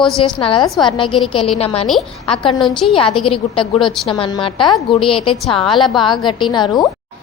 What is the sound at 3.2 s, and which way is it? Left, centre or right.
A woman's voice, left.